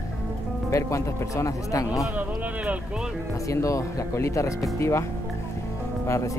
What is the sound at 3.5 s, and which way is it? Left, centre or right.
Speech, left.